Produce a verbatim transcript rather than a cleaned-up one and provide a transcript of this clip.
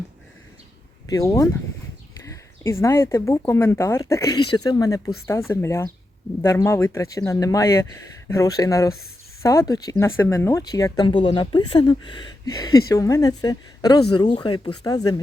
Піон. І знаєте, був коментар такий, що це в мене пуста земля, дарма витрачена, немає грошей на розсаду, чи на семено, чи як там було написано, що в мене це розруха і пуста земля.